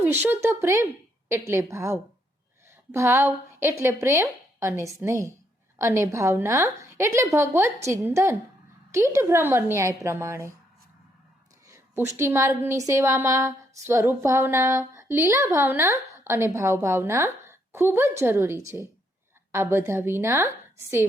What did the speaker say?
વિશુદ્ધ પ્રેમ એટલે ભાવ, ભાવ એટલે પ્રેમ અને સ્નેહ, અને ભાવના એટલે ભગવત ચિંતન. કીટ ભ્રમર ન્યાય પ્રમાણે પુષ્ટિ માર્ગની સેવામાં સ્વરૂપ ભાવના, લીલા ભાવના અને ભાવ ભાવના ખૂબ જ જરૂરી છે. આ બધા વિના સેવા.